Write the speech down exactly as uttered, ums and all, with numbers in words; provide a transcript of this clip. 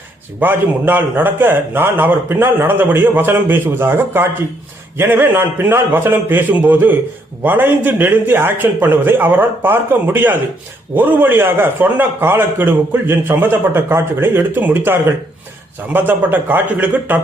சிவாஜி முன்னால் நடக்க நான் அவர் பின்னால் நடந்தபடியே வசனம் பேசுவதாக காட்சி. எனவே நான் பின்னால் வசனம் பேசும்போது வளைந்து நெளிந்து ஆக்ஷன் பண்ணுவதை அவரால் பார்க்க முடியாது. ஒரு வழியாக சொன்ன காலக்கெடுவுக்குள் என் சம்பந்தப்பட்ட காட்சிகளை எடுத்து முடித்தார்கள். சம்பந்தப்பட்ட காட்சிகளுக்கு.